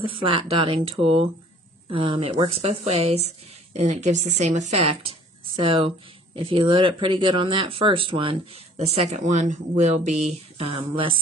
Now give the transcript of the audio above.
The flat dotting tool, it works both ways and it gives the same effect. So if you load it pretty good on that first one, the second one will be less.